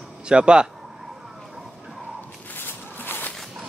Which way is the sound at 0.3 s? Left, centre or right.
Centre.